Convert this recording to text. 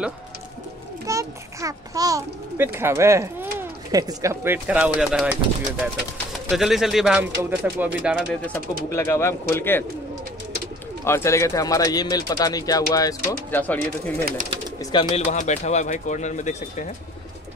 पेट खराब है। पेट खराब है। इसका पेट खराब हो जाता है भाई, कुछ भी होता है तो। जल्दी जल्दी भाई हम कबूतर सबको अभी दाना देते, सबको भूख लगा हुआ है, हम खोल के और चले गए थे। हमारा ये मेल पता नहीं क्या हुआ है इसको, जा सॉरी ये तो फीमेल है, इसका मेल वहाँ बैठा हुआ है भाई कॉर्नर में, देख सकते हैं।